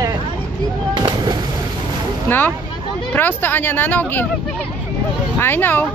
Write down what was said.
No, prosto, Ania, na nogi. I know.